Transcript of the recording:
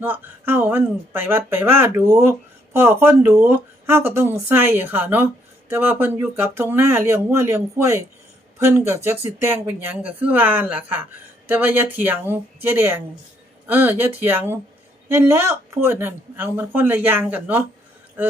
เนาะเฮามันไปวัดไปว่าดูพ้อคนดูเฮาก็ต้องใช้ค่ะเนาะแต่ว่าเพิ่นอยู่กับทุ่งนาเลี้ยงวัวเลี้ยงควายเพิ่นก็จักสิแต่งเป็นหยังก็คือว่านั่นล่ะค่ะ แต่ว่าอย่าเถียงเจ๊แดง เอออย่าเถียงนั่นแล้วพูดนั่นเอามันคนละอย่างกันเนาะ